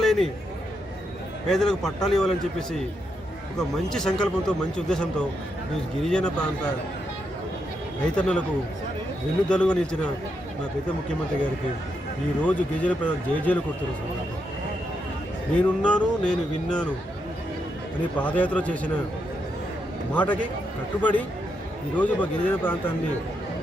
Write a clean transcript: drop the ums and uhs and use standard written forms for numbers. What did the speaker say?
లేని పేదలకు పట్టాలు ఇవ్వాలని చెప్పేసి ఒక మంచి సంకల్పంతో, మంచి ఉద్దేశంతో ఈ గిరిజన ప్రాంత రైతన్నలకు వెన్నుదలుగా నిలిచిన మా పెద్ద ముఖ్యమంత్రి గారికి ఈరోజు గిరిజన ప్రజలు జేజేలు కొడుతున్న సందర్భం. నేనున్నాను, నేను విన్నాను అని పాదయాత్ర చేసిన మాటకి కట్టుబడి ఈరోజు మా గిరిజన ప్రాంతాన్ని.